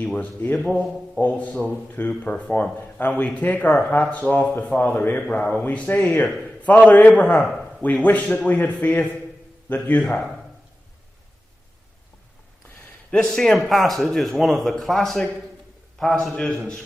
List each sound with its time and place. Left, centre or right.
0.0 s a sound: centre
0.4 s a man's voice: left
13.1 s a man's voice: centre